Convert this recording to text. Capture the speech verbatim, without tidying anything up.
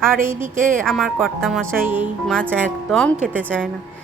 আর এইদিকে আমার কর্তামশাই এই মাছ একদম খেতে চায় না।